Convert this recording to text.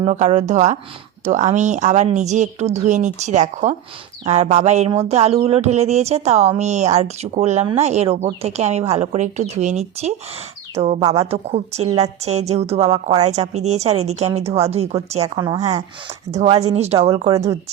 অন্য কারোর ধোয়া। তো আমি আবার নিজে একটু ধুয়ে নিচ্ছি দেখো। আর বাবা এর মধ্যে আলুগুলো ঢেলে দিয়েছে, তাও আমি আর কিছু করলাম না, এর ওপর থেকে আমি ভালো করে একটু ধুয়ে নিচ্ছি। তো বাবা তো খুব চিল্লাচ্ছে, যেহেতু বাবা কড়াই চাপিয়ে দিয়েছে, আর এদিকে আমি ধোয়াধুয়ি করছি এখনও। হ্যাঁ, ধোয়া জিনিস ডবল করে ধুচ্ছি।